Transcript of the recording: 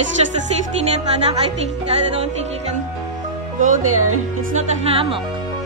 It's just a safety net, anak. I don't think you can go there. It's not a hammock.